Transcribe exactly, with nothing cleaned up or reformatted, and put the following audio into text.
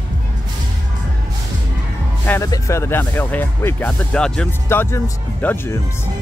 And a bit further down the hill here, we've got the Dodgems, Dodgems, Dodgems.